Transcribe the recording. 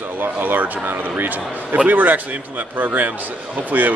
A large amount of the region. If we were to actually implement programs, hopefully they